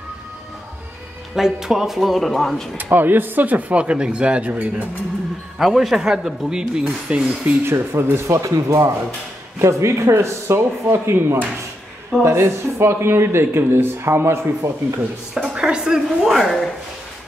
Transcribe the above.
Like 12 load of laundry. Oh, you're such a fucking exaggerator. I wish I had the bleeping thing feature for this fucking vlog. Because we curse so fucking much that it's fucking ridiculous how much we fucking curse. Stop cursing more.